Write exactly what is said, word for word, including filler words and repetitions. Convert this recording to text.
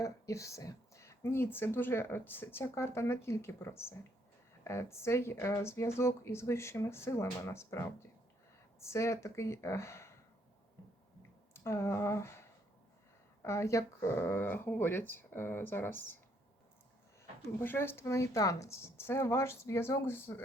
І все. Ні, це дуже, ця карта не тільки про це. Е, Цей е, зв'язок із вищими силами насправді. Це такий, е, е, як говорять зараз, божественний танець. Це ваш зв'язок з